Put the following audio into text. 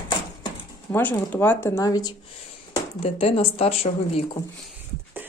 Може готувати навіть дитина старшого віку.